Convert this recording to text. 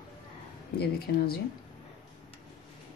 ये देखिए नाज़रीन।